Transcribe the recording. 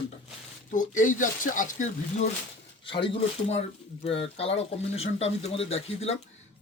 তো এই যাচ্ছে আজকের ভিডিওর শাড়িগুলোর তোমার কালার ও কম্বিনেশনটা আমি তোমাদের দেখিয়ে দিলাম।